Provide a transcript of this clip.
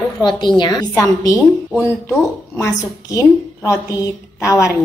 Rotinya di samping untuk masukin roti tawarnya.